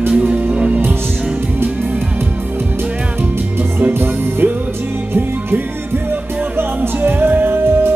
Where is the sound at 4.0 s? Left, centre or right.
Right.